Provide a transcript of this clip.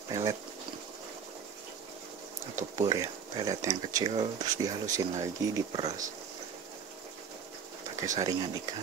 Pelet atau pur ya, pelet yang kecil terus dihalusin lagi, diperas pakai saringan ikan.